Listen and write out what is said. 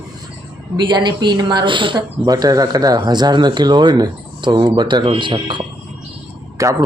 બીજાને પીન મારો છો તો. બટેટા કદાચ 1000ના કિલો હોય ને તો હું બટેટાનું શાક ખાઉં કે આપણું.